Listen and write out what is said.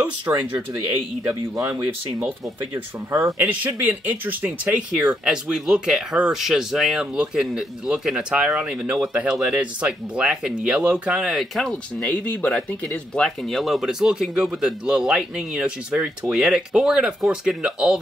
No stranger to the AEW line. We have seen multiple figures from her, and it should be an interesting take here as we look at her Shazam looking attire. I don't even know what the hell that is. It's like black and yellow kind of. It kind of looks navy, but I think it is black and yellow, but it's looking good with the lightning. You know, she's very toyetic. But we're going to, of course, get into all